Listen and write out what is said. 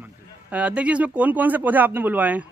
अध्यक्ष जी, इसमें कौन कौन से पौधे आपने बुलवाए हैं?